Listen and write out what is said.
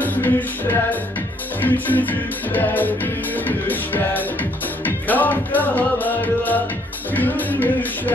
Büyümüşler, küçücükler büyümüşler, kahkahalarla gülmüşler.